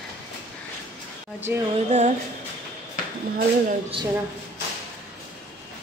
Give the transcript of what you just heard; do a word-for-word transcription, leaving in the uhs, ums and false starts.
বাজে ওয়েদার, ভালো লাগছে না।